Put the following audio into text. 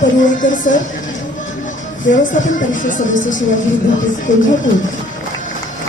Parulekar sir, व्यवस्थापन परिषद सदस्य, शिवाजी विद्यापीठ, कोल्हापूर.